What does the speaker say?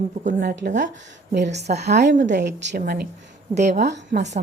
నింపుకున్నట్లుగా మీరు సహాయము దయచేయమని దేవా, మా.